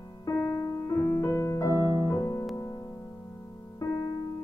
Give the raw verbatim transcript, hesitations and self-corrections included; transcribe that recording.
(no speech)